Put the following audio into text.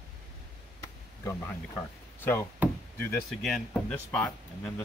Going behind the car. So do this again on this spot and then this.